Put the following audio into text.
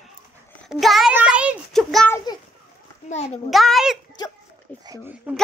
Guys, guys, guys.